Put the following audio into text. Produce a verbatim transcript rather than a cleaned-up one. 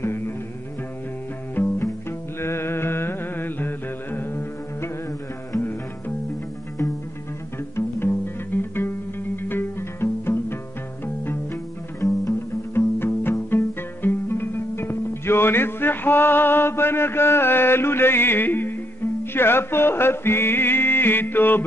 ننوم. لا لا لا لا لا. جوني الصحاب أنا قالوا لي شافوها في توب.